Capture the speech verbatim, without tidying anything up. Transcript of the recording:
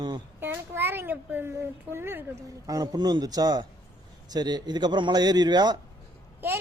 எனக்கு வேற இங்க புண்ணு புண்ணு இருக்குது. அங்கே புண்ணு வந்துச்சா? சரி, இதுக்கப்புறம் மலை ஏறிடுவியா?